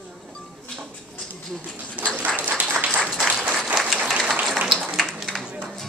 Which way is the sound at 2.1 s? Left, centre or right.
Right.